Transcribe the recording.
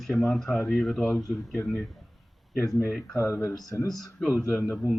Kemah'ın tarihi ve doğal güzelliklerini gezmeye karar verirseniz yol üzerinde bulunan